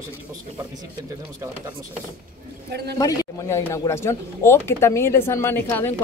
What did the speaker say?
Los equipos que participen tendremos que adaptarnos a eso. Ceremonia de inauguración o que también les han manejado en